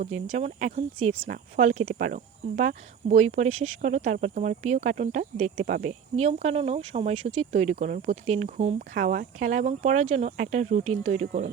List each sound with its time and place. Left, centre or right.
0.0 s speech: right